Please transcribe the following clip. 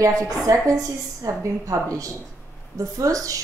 Stratigraphic sequences have been published. The first